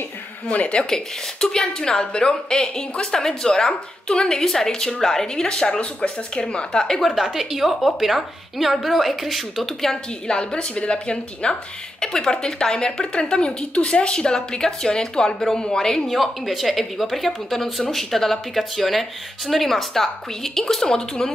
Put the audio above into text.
Monete, ok. Tu pianti un albero e in questa mezz'ora tu non devi usare il cellulare, devi lasciarlo su questa schermata. E guardate, io ho appena, il mio albero è cresciuto. Tu pianti l'albero, si vede la piantina e poi parte il timer per 30 minuti. Tu se esci dall'applicazione il tuo albero muore, il mio invece è vivo perché appunto non sono uscita dall'applicazione, sono rimasta qui. In questo modo tu non